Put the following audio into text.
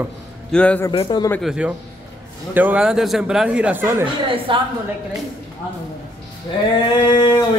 Yo la sembré, pero no me creció. Tengo ganas de sembrar girasoles. Y rezando le crece. Ah, no, no.